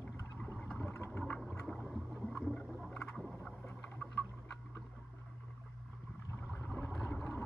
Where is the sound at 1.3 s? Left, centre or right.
Centre.